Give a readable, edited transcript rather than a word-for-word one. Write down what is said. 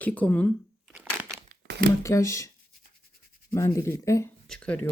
Kiko'mun makyaj mendiliyle çıkarıyorum.